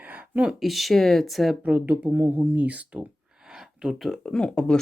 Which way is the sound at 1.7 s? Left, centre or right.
Right.